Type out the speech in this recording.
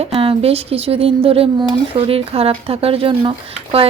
বেশ কিছুদিন ধরে মন শরীর খারাপ থাকার জন্য।